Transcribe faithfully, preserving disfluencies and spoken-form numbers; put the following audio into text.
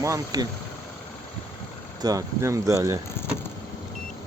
Манки. Так, йдемо далі.